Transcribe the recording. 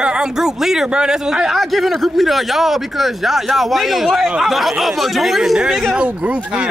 I'm group leader, bro. That's what I give him a group leader of y'all because y'all white. Nigga, what? The majority. There is no group leader.